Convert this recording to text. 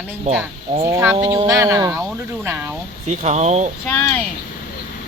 หนึ่งจ้ะ บอกอ๋อ สีครามจะอยู่หน้าหนาวฤดูหนาว สีขาว ใช่